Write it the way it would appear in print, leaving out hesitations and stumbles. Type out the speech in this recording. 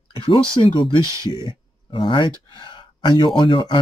If you're single this year, right, and you're on your